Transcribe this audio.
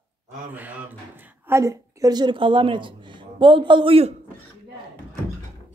Amin amin. Hadi görüşürüz. Allah'a emanet. Bol bol uyu.